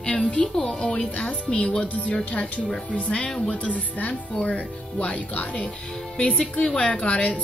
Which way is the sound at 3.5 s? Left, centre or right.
Left.